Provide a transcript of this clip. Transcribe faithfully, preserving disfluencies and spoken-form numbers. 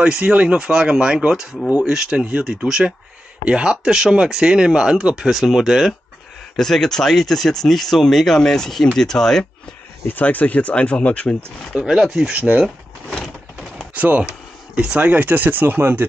Euch sicherlich noch fragen, mein Gott, wo ist denn hier die Dusche? Ihr habt es schon mal gesehen in einem anderen Pössl-Modell. Deswegen zeige ich das jetzt nicht so megamäßig im Detail. Ich zeige es euch jetzt einfach mal geschwind relativ schnell. So, ich zeige euch das jetzt nochmal im Detail.